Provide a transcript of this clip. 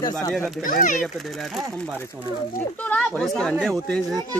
वाली अगर प्लेन जगह पे दे रहा है तो कम बारिश होने वाली है। और इसके अंडे होते हैं जैसे।